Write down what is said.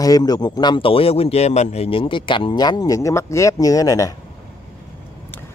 Thêm được một năm tuổi á quý anh chị em mình, thì những cái cành nhánh, những cái mắt ghép như thế này nè.